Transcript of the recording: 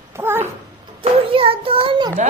Duryodhana.